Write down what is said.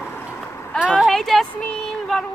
Oh, hey Destiny, we about to